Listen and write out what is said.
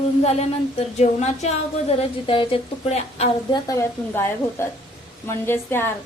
झाल्यानंतर जेवणाच्या अगोदरच जिताड्याच्या तुकड्या अर्ध्या तव्यातून गायब होतात, म्हणजेच त्या.